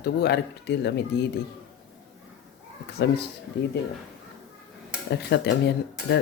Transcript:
তবু আরেকটু তেল আমি দিয়ে দিই, এক চামচ দিয়ে দিলাম একসাথে। আমি এটা।